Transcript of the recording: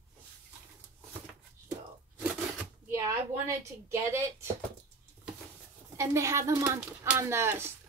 So, yeah, I wanted to get it. And they had them on the